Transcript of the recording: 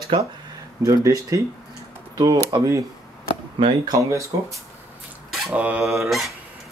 का जो डिश थी, तो अभी मैं ही खाऊंगा इसको। और।